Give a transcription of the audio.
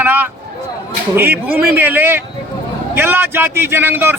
ಈ ಭೂಮಿ ಮೇಲೆ ಎಲ್ಲ ಜಾತಿ ಜನಾಂಗದವ್ರು.